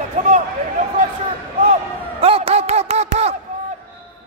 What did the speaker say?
Come on, no pressure. Up! Up, up, up, up, up!